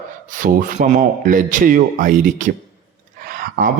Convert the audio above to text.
സൂക്ഷ്മമോ ലജ്ജയോ ആയിരിക്കും.